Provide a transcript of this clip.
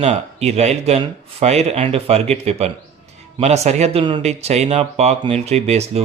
ఈ rail gun fire and forget weapon. మన సరిహద్దుల నుండి చైనా, పాక్ మిలిటరీ బేస్లు,